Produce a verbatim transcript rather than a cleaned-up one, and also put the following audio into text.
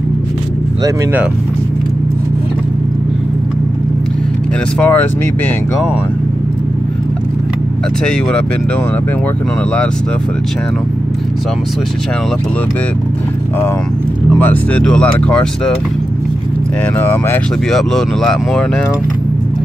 Let me know. And as far as me being gone, I tell you what I've been doing. I've been working on a lot of stuff for the channel. So I'm gonna switch the channel up a little bit. Um, I'm about to still do a lot of car stuff. And uh, I'm gonna actually be uploading a lot more now.